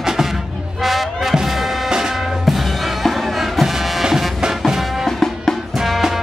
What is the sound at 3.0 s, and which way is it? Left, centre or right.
Music, centre.